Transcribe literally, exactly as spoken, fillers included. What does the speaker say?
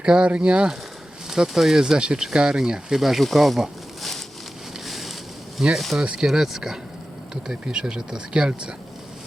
Sieczkarnia. Co to jest za sieczkarnia? Chyba Żukowo. Nie, to jest Kielecka. Tutaj pisze, że to z Kielce.